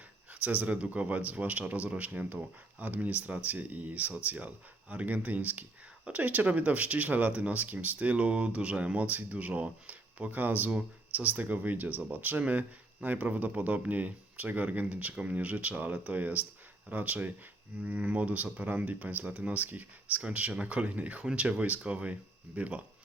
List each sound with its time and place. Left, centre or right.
0.4 s speech: right